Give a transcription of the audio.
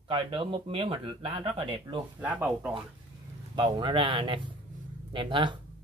Coi đốm múp miếu mà lá rất là đẹp luôn, lá bầu tròn, bầu nó ra anh em, em thấy.